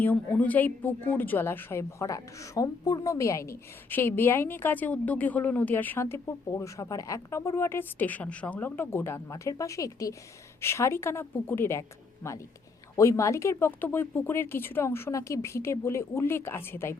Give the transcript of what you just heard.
নিয়ম অনুযায়ী পুকুর জলাশয় ভরাট সম্পূর্ণ বেআইনি। সেই বেআইনি কাজে উদ্যোগী হল নদিয়ার শান্তিপুর পৌরসভার ১ নম্বর ওয়ার্ডের স্টেশন সংলগ্ন গোডাউন মাঠের পাশে একটি সারিকানা পুকুরের এক মালিক। ওই মালিকের বক্তব্য, পুকুরের কিছুটা অংশ নাকি ভিটে বলে উল্লেখ আছে, তাই।